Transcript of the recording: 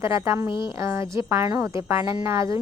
तर आता मी जे पानं होते पानांना अजून.